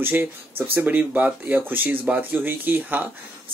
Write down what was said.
मुझे सबसे बड़ी बात या खुशी इस बात की हुई कि हाँ,